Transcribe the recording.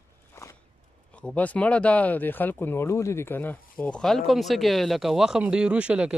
خو بس مړه دا د خلکو نوړولي دي که نه، خو خلکو هم څه کې لکه وخت هم ډېر وشو لکه.